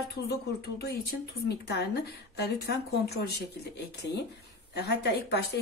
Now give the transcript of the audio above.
Tuzlu kurutulduğu için tuz miktarını lütfen kontrollü şekilde ekleyin. Hatta ilk başta